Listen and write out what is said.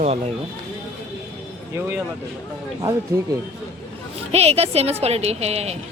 वाला आहे का? घेऊया ना त्याला चांगलं. हा, ठीक आहे. हे एकच सेमच क्वालिटी हे आहे.